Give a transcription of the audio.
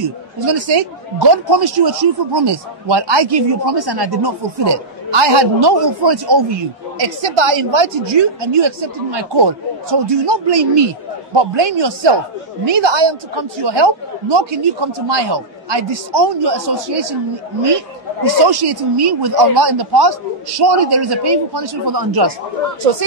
He's going to say, God promised you a truthful promise, while I gave you a promise and I did not fulfill it. I had no authority over you, except that I invited you and you accepted my call. So do not blame me, but blame yourself. Neither I am to come to your help, nor can you come to my help. I disown your associating me with Allah in the past. Surely there is a painful punishment for the unjust. So say